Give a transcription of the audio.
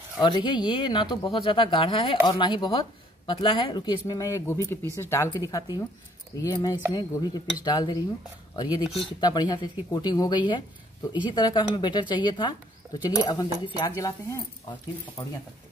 और देखिए ये ना तो बहुत ज़्यादा गाढ़ा है और ना ही बहुत पतला है। रुकिए, इसमें मैं ये गोभी के पीसेस डाल के दिखाती हूँ। तो ये मैं इसमें गोभी के पीस डाल दे रही हूँ और ये देखिए कितना बढ़िया से इसकी कोटिंग हो गई है। तो इसी तरह का हमें बैटर चाहिए था। तो चलिए अब हम जल्दी से आग जलाते हैं और फिर पकौड़ियाँ करते हैं।